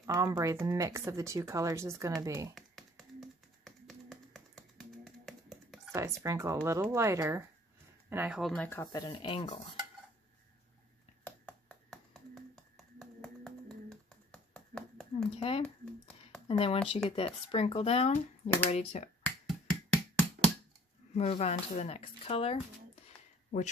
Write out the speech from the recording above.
ombre, the mix of the two colors, is going to be. So I sprinkle a little lighter and I hold my cup at an angle. Okay, and then once you get that sprinkle down, you're ready to move on to the next color, which